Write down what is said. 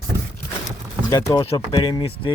Для того, щоб перемістити.